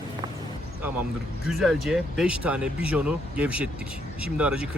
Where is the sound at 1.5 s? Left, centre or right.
Centre.